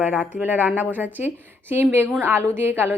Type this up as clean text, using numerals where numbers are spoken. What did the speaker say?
রাত্রিবেলা রান্না বসাচ্ছি, শিম বেগুন আলু দিয়ে কালো।